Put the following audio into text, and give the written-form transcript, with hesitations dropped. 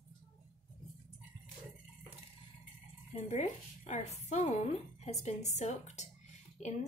Remember, our foam has been soaked in the